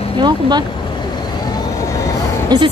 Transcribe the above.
Ewan ko ba? Is